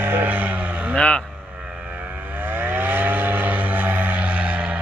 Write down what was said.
Na.